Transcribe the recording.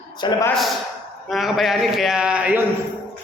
Sa labas, mga kabayani, kaya ayun.